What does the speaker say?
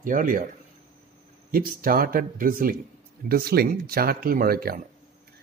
Earlier. It started drizzling. Drizzling ചാറ്റൽ മഴയ്ക്കാണ്.